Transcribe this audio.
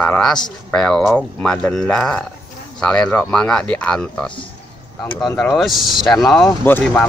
Laras, Pelog, Madenda, Salendro, mangga diantos. Tonton terus channel Bos. Prima.